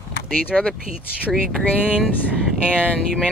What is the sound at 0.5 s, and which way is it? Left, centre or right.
Speech, centre.